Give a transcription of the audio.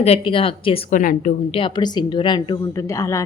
గట్టిగా హక్ చేసుకొని అంటూ ఉంటే అప్పుడు సింధూర అంటూ ఉంటుంది, అలా.